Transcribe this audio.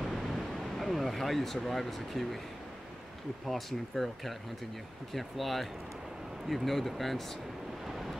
I don't know how you survive as a kiwi with possum and feral cat hunting you. You can't fly. You have no defense.